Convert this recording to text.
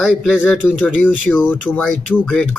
My pleasure to introduce you to my two great.